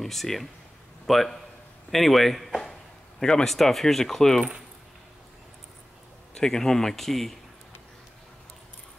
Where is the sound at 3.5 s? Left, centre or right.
Centre.